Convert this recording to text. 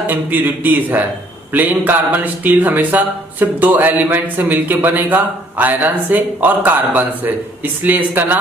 Impurities है। Plane carbon steel हमेशा सिर्फ दो एलिमेंट से मिलके बनेगा, आयरन से और कार्बन से, इसलिए इसका नाम।